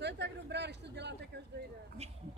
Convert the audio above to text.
To je tak dobrá, když to děláte každý den.